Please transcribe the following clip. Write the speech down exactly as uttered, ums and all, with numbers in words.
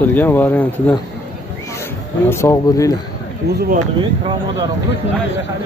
Variantidan. Sog' bo'linglar. O'zi bor demang, travmadan.